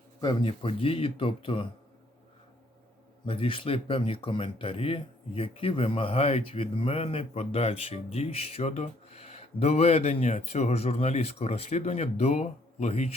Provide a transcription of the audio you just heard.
Певні події, тобто надійшли певні коментарі, які вимагають від мене подальших дій щодо доведення цього журналістського розслідування до логічного.